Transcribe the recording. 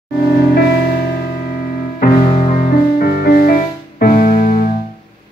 (no speech)